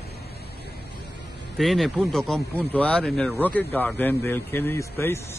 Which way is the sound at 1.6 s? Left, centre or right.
Centre.